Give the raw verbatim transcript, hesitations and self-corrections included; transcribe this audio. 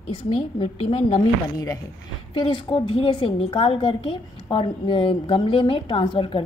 इसमें मिट्टी में नमी बनी रहे। फिर इसको धीरे से निकाल करके और गमले में ट्रांसफ़र कर।